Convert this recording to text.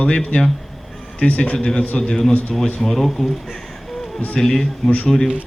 Липня 1998 року у селі Мошурів.